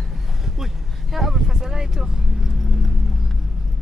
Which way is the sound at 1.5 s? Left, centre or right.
Centre.